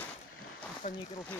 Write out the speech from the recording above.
Sta gnì chiddu.